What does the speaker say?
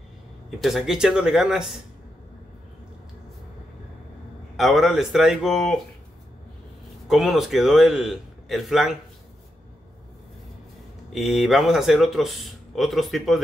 Y pues aquí echándole ganas. Ahora les traigo cómo nos quedó el flan. Y vamos a hacer otros tipos.